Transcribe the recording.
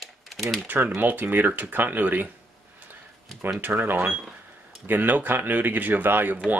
Again, you turn the multimeter to continuity. Go ahead and turn it on. Again, no continuity gives you a value of 1.